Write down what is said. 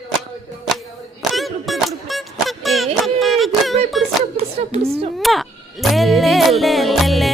ஏய், good bye. பிடிச்சிட்டோம், பிடிச்சிட்டோம், பிடிச்சிட்டோம். Le le le le.